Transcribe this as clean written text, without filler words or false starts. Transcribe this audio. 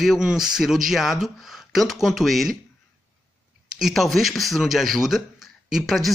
Vê um ser odiado, tanto quanto ele, e talvez precisando de ajuda, e para